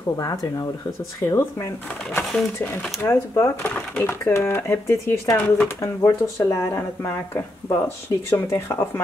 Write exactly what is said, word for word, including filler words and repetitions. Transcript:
Veel water nodig, dus dat scheelt. Mijn groente- en fruitbak. Ik uh, heb dit hier staan dat ik een wortelsalade aan het maken was. Die ik zo meteen ga afmaken.